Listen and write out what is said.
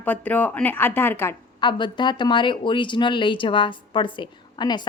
પત્ર અને આધાર કાર્ડ, આ બધા તમારે ઓરિજનલ લઈ જવા પડશે અને.